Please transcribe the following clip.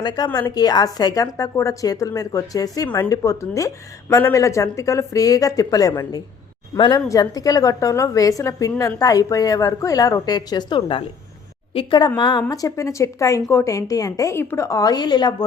కనుక మనకి ఆ సెగంతా కూడా చేతుల మీదకి వచ్చేసి మండిపోతుంది. మనం ఇలా జంతికలు ఫ్రీగా తిప్పలేమండి. మనం జంతికల గొట్టంలో వేసిన పిండి అంతా అయిపోయే వరకు ఇలా రొటేట్ చేస్తూ ఉండాలి. ఇక్కడ మా అమ్మ చెప్పిన చిట్కా ఇంకోటి ఏంటి అంటే, ఇప్పుడు ఆయిల్ ఇలా